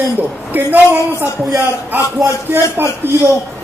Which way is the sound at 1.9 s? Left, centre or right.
Right.